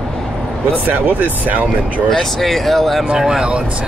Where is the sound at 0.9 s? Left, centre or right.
Right.